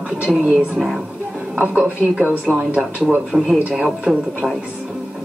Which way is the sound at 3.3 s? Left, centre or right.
Centre.